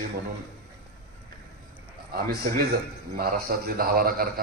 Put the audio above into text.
म्हणून आम्ही सगळेजण महाराष्ट्रातले 10-12 कारखाने.